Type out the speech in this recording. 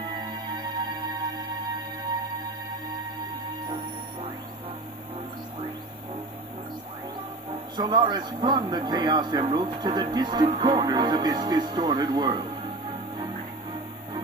Solaris flung the Chaos Emeralds to the distant corners of this distorted world.